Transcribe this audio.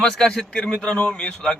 नमस्कार शेतकरी मित्रांनो, मी सुधाकर.